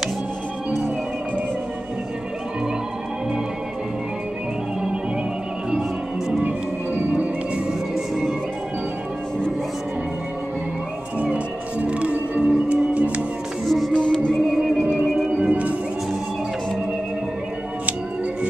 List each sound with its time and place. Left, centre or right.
6.4 s music: right
11.1 s music: right
13.7 s music: centre
13.9 s music: centre
14.5 s music: centre
15.3 s music: right